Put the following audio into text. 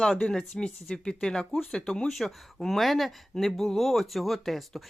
11 місяців піти на курси, тому що в мене не було оцього тесту.